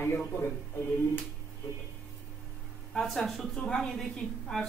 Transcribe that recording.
করেন। আচ্ছা, সূত্র ভাঙিয়ে দেখি আর।